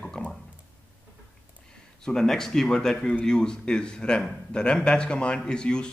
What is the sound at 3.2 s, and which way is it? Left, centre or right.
A man's voice, centre.